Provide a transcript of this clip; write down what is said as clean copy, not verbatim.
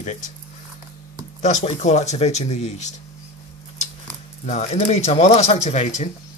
It. That's what you call activating the yeast. Now, in the meantime, while that's activating,